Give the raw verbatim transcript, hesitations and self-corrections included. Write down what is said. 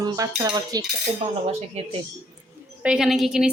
বাচ্চারা আবার কেকটা খুব ভালোবাসে খেতে। তো এখানে কি কি?